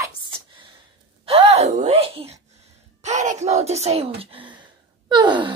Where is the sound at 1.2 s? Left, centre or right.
Right.